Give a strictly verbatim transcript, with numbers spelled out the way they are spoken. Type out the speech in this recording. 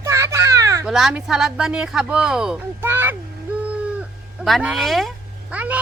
বলো, আমি সালাদ বানিয়ে খাবো। বানিয়ে।